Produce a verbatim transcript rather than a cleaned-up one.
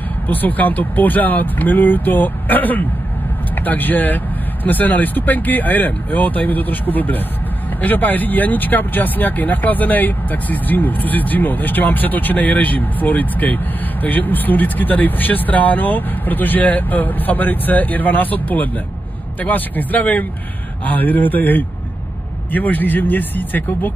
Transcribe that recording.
Poslouchám to pořád, miluju to, takže jsme sehnali vstupenky a jedem, jo, tady mi to trošku blbne. Každopádně řídí Janička, protože já jsem nějaký nachlazený, tak si zdřímnu, chci si zdřímnout, ještě mám přetočený režim floridský, takže usnu vždycky tady v šest ráno, protože v Americe je dvanáct odpoledne. Tak vás všechny zdravím a jedeme tady, hej. Je možný, že měsíc jako.